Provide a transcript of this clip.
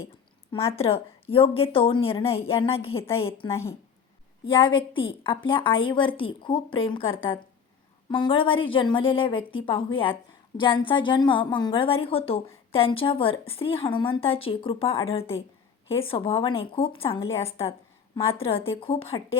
मात्र योग्य तो निर्णय यांना घेता येत नाही. या व्यक्ती आपल्या आईवरती खूप प्रेम करतात. मंगळवारी जन्मलेल्या व्यक्ती पाहूयात. ज्यांचा जन्म मंगळवारी होतो त्यांच्यावर श्री हनुमंताची कृपा आढळते. हे स्वभावाने खूप चांगले असतात, मात्र ते खूप हट्टी.